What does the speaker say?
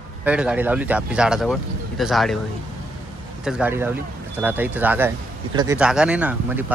इकडे गाडी लावली होती आपली झाडाजवळ. इथं झाड आहे बघ, इथंच गाडी लावली. चला, आता इथं जागा आहे. इकडं काही जागा नाही ना मध्ये.